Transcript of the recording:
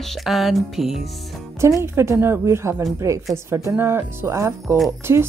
And peas. Tonight for dinner we're having breakfast for dinner, so I've got 2